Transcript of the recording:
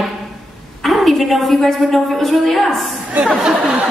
I don't even know if you guys would know if it was really us.